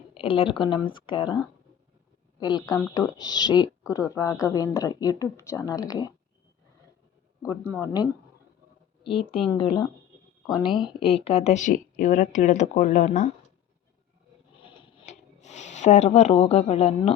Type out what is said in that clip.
ಎಲ್ಲರಿಗೂ ನಮಸ್ಕಾರ. Welcome to Shri Guru Raghavendra YouTube ಚಾನಲ್ಗೆ. Good morning. ಈ ತಿಂಗಳ ಕೊನೆ ಏಕಾದಶಿ ವಿವರ ತಿಳಿದುಕೊಳ್ಳೋಣ. ಸರ್ವ ರೋಗಗಳನ್ನು.